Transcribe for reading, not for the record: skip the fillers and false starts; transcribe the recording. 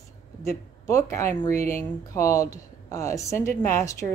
The book I'm reading called Ascended Master,